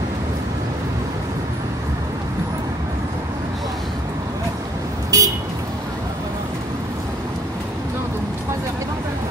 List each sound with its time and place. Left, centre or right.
5.1 s vehicle: right